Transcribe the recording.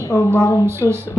Oh, makom sus.